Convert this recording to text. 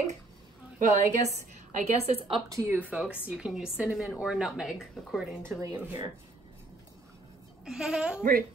Well, I guess it's up to you folks. You can use cinnamon or nutmeg, according to Liam here.